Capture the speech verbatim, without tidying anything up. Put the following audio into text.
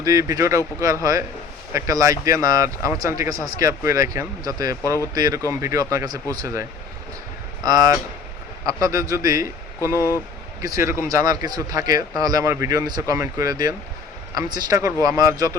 যদি ভিডিওটা উপকার হয় একটা লাইক দেন আর আমার চ্যানেলটিকে সাবস্ক্রাইব করে রাখেন, যাতে পরবর্তী এরকম ভিডিও আপনার কাছে পৌঁছে যায়। আর আপনাদের যদি কোনো কিছু এরকম জানার কিছু থাকে তাহলে আমার ভিডিও নিচে কমেন্ট করে দিন। আমি চেষ্টা করব আমার যত।